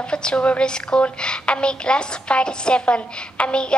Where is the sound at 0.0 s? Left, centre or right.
Centre.